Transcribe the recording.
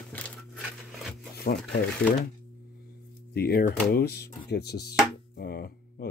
Front part here, the air hose gets us, well,